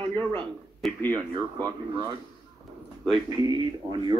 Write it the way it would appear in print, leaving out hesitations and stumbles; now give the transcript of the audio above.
On your rug. They pee on your fucking rug? They peed on your